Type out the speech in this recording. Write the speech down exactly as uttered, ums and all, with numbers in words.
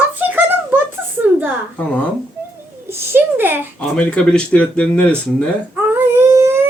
Afrika'nın batısında. Tamam. Şimdi. Amerika Birleşik Devletleri'nin neresinde? Ay.